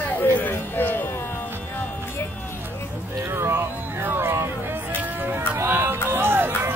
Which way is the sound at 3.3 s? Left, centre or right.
Right.